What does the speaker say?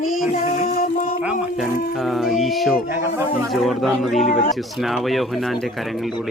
ഈശോ ഈ ജോർദാൻ നദിയിൽ വെച്ച് സ്നാപകയോഹന്നാന്റെ കരങ്ങളിലൂടെ.